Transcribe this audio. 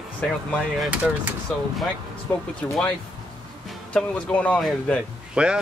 Sam with Miami Services. So Mike spoke with your wife. Tell me what's going on here today. Well,